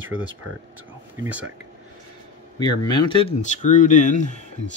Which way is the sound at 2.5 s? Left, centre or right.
Centre.